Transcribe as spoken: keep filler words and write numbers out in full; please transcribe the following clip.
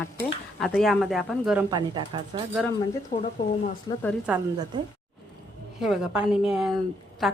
वाटते. आता यामध्ये आपण गरम पाणी टाकायचं. गरम म्हणजे थोडं कोवमं असलं तरी चालून जाते. हे बघा, पाणी मी टाक.